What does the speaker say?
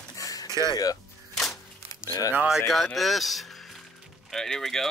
Okay. So now I got this. All right, here we go.